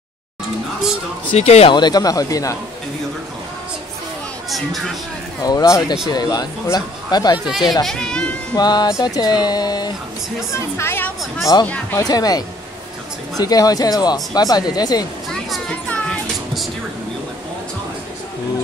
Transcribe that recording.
司機啊，我哋今日去邊啊？好啦，去迪士尼玩。好啦，拜拜姐姐啦。哇，多謝。好，開車未？司機開車啦喎，拜拜姐姐先。